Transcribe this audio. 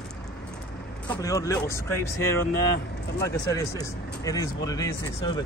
A couple of odd little scrapes here and there, but like I said, it is what it is. It's over